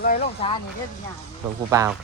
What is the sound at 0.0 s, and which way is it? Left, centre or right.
Speech, left.